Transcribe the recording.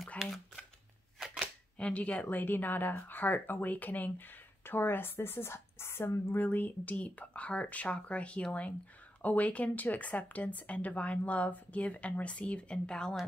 Okay. And you get Lady Nada, Heart Awakening. Taurus, this is some really deep heart chakra healing. Awaken to acceptance and divine love. Give and receive in balance.